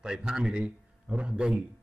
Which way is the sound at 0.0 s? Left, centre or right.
Centre.